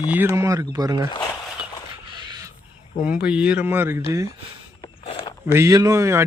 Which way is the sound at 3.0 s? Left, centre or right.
Centre.